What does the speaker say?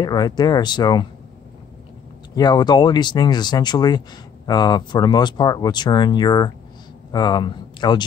Right there. So yeah, with all of these things, essentially, for the most part, will turn your LG.